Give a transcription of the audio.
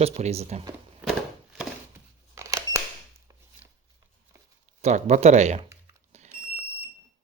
Щось порізати. Так, батарея.